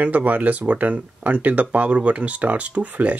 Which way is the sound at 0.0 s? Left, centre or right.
Right.